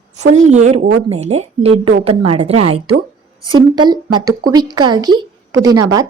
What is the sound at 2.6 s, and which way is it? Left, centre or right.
Speech, right.